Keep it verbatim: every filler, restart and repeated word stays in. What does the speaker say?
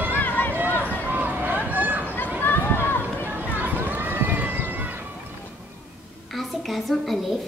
Аз се казвам Алеф.